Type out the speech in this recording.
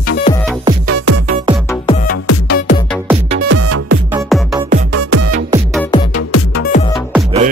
(no speech)